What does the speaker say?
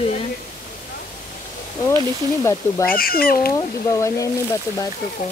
Ya. Oh, di sini batu-batu. Oh, di bawahnya ini batu-batu kok.